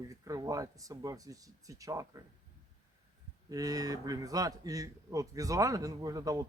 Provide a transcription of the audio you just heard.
Відкриваєте себе, всі ці чакри. І, блін, знаєте, і от візуально він виглядав от.